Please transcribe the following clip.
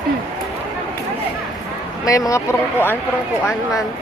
May mga purungkuan, purungkuan man.